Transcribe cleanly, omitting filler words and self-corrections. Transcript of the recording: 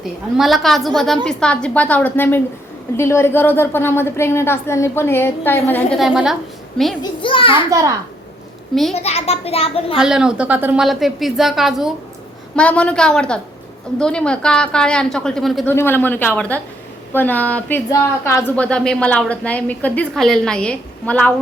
आणि मला काजू, बदाम, पिस्ता अजिबात आवडत नाही. मी डिलिव्हरी गरोदरपणामध्ये प्रेग्नेंट असल्याने पण हे टायमाला, ह्यांच्या टायमाला मी, थांब जरा, मी खाल्लं नव्हतं. का तर मला ते पिझ्झा, काजू, मला मनुके आवडतात दोन्ही, काळे आणि चॉकलेटी मनुके दोन्ही मला मनुके आवडतात. पण पिझ्झा, काजू, बदाम हे मला आवडत नाही. मी कधीच खाल्लेलं नाही आहे. मला.